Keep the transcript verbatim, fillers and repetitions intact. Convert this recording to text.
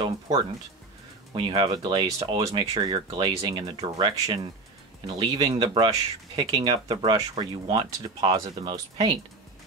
Important when you have a glaze to always make sure you're glazing in the direction and leaving the brush, picking up the brush where you want to deposit the most paint.